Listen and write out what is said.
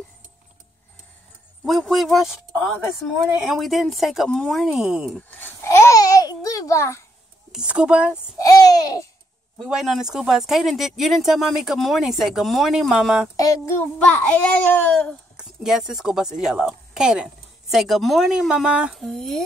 We rushed all this morning and we didn't say good morning. Hey, goodbye. School bus? Hey. We waiting on the school bus. Kaden, you didn't tell mommy good morning. Say good morning, mama. Hey, goodbye. Yes, the school bus is yellow. Kaden, say good morning, mama.